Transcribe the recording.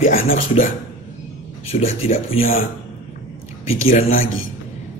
Anak sudah tidak punya pikiran lagi.